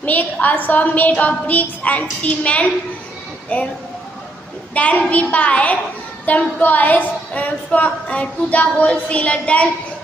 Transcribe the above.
Make a shop made of bricks and cement. Then we buy some toys from to the wholesaler. Then.